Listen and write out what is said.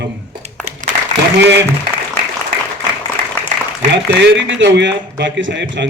त्यामुळे या तयारीने जाऊया. बाकी साहेब सांग.